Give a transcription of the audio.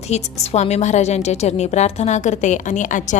हीच स्वामी महाराजांच्या चरणी प्रार्थना करते आणि आजच्या.